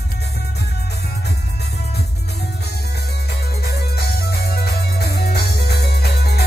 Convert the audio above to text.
(no speech)